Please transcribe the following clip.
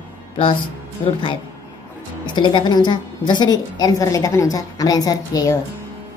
plus root 5 यस्तो लेख्दा पनि हुन्छ, जसरी एरेन्ज गरेर लेख्दा पनि हुन्छ। हाम्रो एन्सर यही हो।